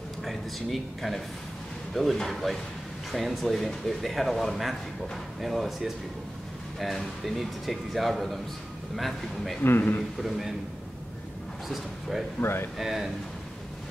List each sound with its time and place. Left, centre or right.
0.2 s speech: centre
9.6 s a man's voice: left
10.2 s speech: centre
11.7 s speech: centre
12.4 s speech: left
12.7 s speech: centre